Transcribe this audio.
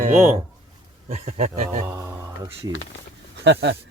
뭐. 야, 역시.